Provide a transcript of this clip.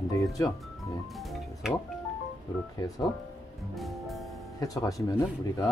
안 되겠죠? 네, 그래서 이렇게 해서 세척하시면은 우리가.